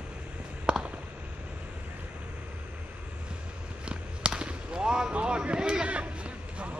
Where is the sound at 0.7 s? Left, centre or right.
Right.